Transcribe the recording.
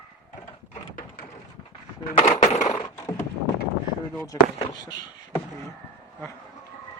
Şöyle, şöyle olacak arkadaşlar. Şunu koyayım. Heh.